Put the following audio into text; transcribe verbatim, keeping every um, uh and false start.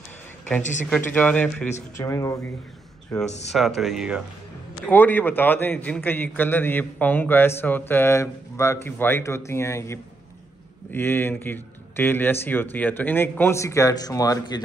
कैंची से कटे जा रहे हैं, फिर इसकी ट्रिमिंग होगी, तो साथ रहिएगा। और ये बता दें, जिनका ये कलर ये पाँव का ऐसा होता है, बाकी वाइट होती हैं, ये ये इनकी टेल ऐसी होती है, तो इन्हें कौन सी कैट शुमार किया?